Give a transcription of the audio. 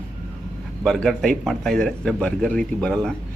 Burger type ಮಾಡ್ತಾ ಇದ್ದಾರೆ, ಆದರೆ ಬರ್ಗರ್ ರೀತಿ ಬರಲ್ಲ.